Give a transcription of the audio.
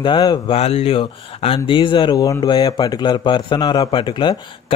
The value, and these are owned by a particular person or a particular.